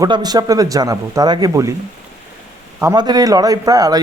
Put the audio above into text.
গোটা বিষয়ে আপনাদের জানাবো। তার আগে বলি, আমাদের এই লড়াই প্রায় 2.5।